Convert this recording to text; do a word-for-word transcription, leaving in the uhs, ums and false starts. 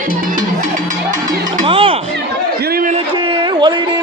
அம்மா, திருவிளக்கு ஒளிடி.